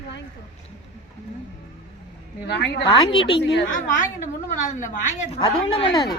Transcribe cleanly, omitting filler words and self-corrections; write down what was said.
வாங்கிட்டீங்க. வாங்கிட்டு ஒண்ணும் பண்ணாது இல்ல, வாங்கி. அது ஒண்ணும் பண்ணாது.